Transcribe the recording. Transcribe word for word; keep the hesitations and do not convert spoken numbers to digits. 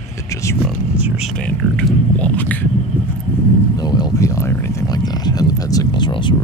It just runs your standard walk. No L P I or anything like that. And the ped signals are also